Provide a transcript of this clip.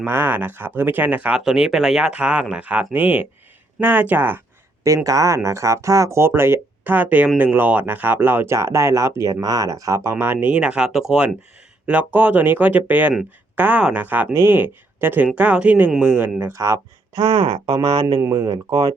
มานะครับเฮ้ยไม่ใช่นะครับ ตัวนี้เป็นระยะทางนะครับ นี่ น่าจะเป็นการนะครับ ถ้าครบระยะถ้าเต็ม 1 หลอดนะครับ เราจะได้รับเหรียญมานะครับ ประมาณนี้นะครับทุกคน แล้วก็ตัวนี้ก็จะเป็น9นะครับ นี่จะถึง9ที่ 10,000นะครับ ถ้าประมาณ 10,000 ก็